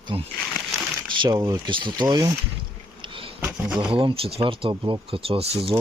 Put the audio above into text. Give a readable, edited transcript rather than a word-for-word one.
Щавлевою кислотою. Загалом четверта обробка цього сезону.